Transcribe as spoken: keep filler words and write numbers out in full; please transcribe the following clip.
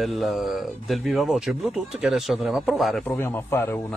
Del, del viva voce Bluetooth che adesso andremo a provare. Proviamo a fare una.